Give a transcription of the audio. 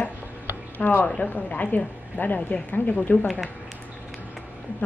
Rồi, đó coi đã chưa? Đã đời chưa? Cắn cho cô chú coi coi.